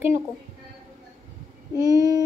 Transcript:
की नको?